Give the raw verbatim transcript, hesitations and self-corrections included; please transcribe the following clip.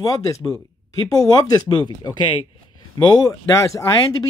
Love this movie. People love this movie, okay? Mo, that's I M D B.